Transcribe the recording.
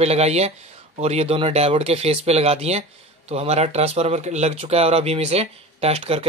पे लगाई है और ये दोनों डायोड के फेस पे लगा दिए हैं। तो हमारा ट्रांसफार्मर लग चुका है और अभी हम इसे टेस्ट करके।